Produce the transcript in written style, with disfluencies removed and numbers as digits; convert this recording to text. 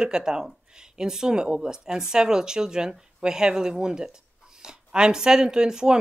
Town in Sumy Oblast, and several children were heavily wounded. I am saddened to inform